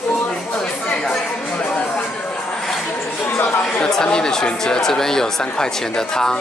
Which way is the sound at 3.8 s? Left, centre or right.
Centre.